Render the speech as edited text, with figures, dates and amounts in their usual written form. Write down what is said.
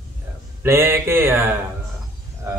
Player එකේ.